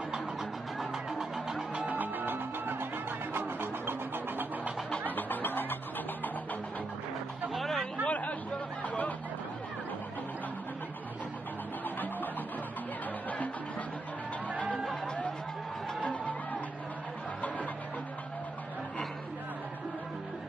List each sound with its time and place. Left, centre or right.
1.9 s music: right
5.1 s music: left
7.5 s music: centre
8.0 s chatter: left
8.8 s music: left
16.0 s music: left